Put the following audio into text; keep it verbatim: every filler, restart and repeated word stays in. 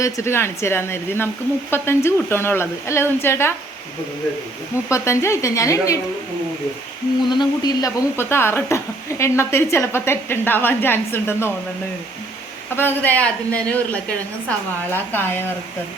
വെച്ചിട്ട് കാണിച്ചു തരാന്ന് കരുതി. നമുക്ക് മുപ്പത്തഞ്ച് കൂട്ടമാണുള്ളത് അല്ലേ ചേട്ടാ? മുപ്പത്തഞ്ച് ഐറ്റം. ഞാൻ എണ്ണി മൂന്നെണ്ണം കൂട്ടിയില്ല, അപ്പൊ മുപ്പത്തി ആറട്ടാ. എണ്ണത്തിൽ ചിലപ്പോ തെറ്റുണ്ടാവാൻ ചാൻസ് ഉണ്ടെന്ന് തോന്നുന്നു. അപ്പൊ നമുക്ക് ദേ ആദ്യം തന്നെ ഉരുളക്കിഴങ്ങ്, സവാള, കായ വറുത്തത്.